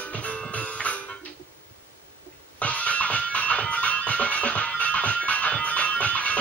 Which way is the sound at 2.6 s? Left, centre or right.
Left.